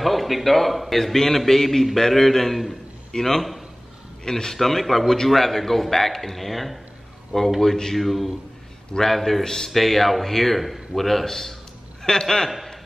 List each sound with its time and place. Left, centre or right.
0.0 s a man's voice: centre
3.1 s a man's voice: centre
4.6 s a man's voice: centre
7.6 s speech: centre
7.9 s a man's voice: centre
9.4 s speech: centre
9.7 s a man's voice: centre